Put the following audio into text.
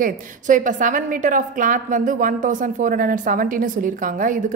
Okay, so இப்போ 7 metre of cloth வந்து 1470ன்னு சொல்லியிருக்காங்க. இதுக்கு.